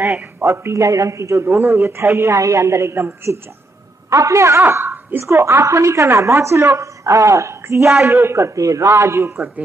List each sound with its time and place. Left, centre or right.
0.4 s a man's voice: right
4.1 s a woman's voice: right
4.6 s a woman's voice: right
5.2 s a woman's voice: right